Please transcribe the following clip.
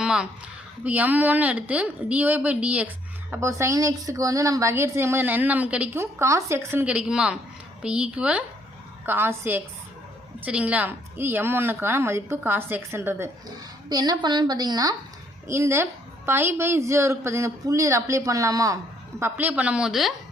இப்போ M one எடுத்து dy by dx. அப்போ சைன் எக்ஸுக்கு வந்து நம்ம வகையீடு செய்யும்போது என்ன நமக்கு கிடைக்கும்? காஸ் எக்ஸ்னு கிடைக்குமா? இப்போ equal cos X, சரிங்களா? இது எம் ஒன்னுக்கான மதிப்பு காஸ் எக்ஸ்ன்றது. இப்போ என்ன பண்ணலாம்னு பார்த்தீங்கன்னா, இந்த by by zero இருக்குது பார்த்தீங்கன்னா, புள்ளியில் அப்ளை பண்ணலாமா? இப்போ அப்ளை பண்ணும்போது.